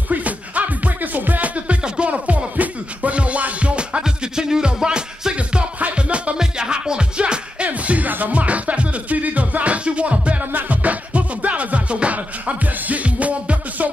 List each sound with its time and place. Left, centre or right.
0.1 s music: right
4.0 s music: centre
6.3 s music: centre
10.4 s music: right